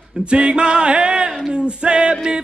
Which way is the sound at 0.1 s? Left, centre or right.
Right.